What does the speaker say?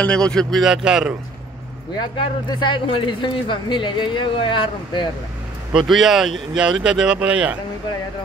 El negocio de cuidar carro. Cuidar carro, usted sabe cómo le dice mi familia. Yo llego a romperla. Pues tú ya ahorita te vas para allá. Muy para allá.